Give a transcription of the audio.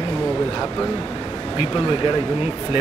More will happen. People will get a unique flavor.